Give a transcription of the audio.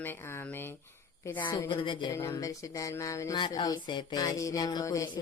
ആമേൻ. പിതാവിനും സുകൃത പുത്രനും ജപം. മാർ പരിശുദ്ധാത്മാവിനും സ്തുതി. ആദിയിലെ ഔസേപ്പേ, ഞങ്ങൾ പോലെ. കുരിശിൽ.